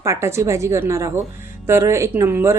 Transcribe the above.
पाटाची भाजी करणार आहोत. तर एक नंबर.